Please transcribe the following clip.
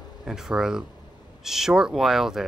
And for a short while there,